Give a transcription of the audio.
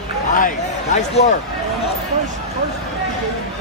Nice. Nice work.